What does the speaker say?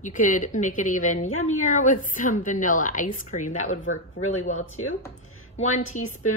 You could make it even yummier with some vanilla ice cream. That would work really well too. 1 teaspoon.